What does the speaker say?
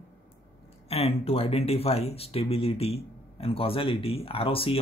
And to identify stability and causality, ROC